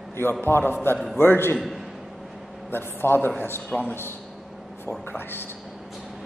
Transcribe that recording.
You are part of that virgin that Father has promised for Christ.